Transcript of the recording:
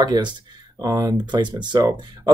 August on the placement. So